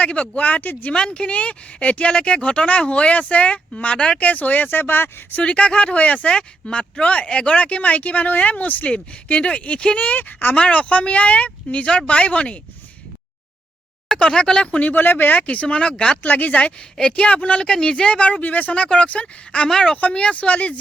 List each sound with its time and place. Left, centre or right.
0.0 s speech: left
0.9 s speech: centre; by 5.4 s left
5.4 s speech: left
14.2 s speech: centre; by 15.4 s left
15.4 s speech: left
17.6 s speech: centre
19.6 s a woman's voice: centre
20.0 s speech: left